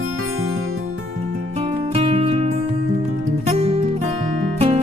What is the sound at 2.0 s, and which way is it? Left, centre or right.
Music, right.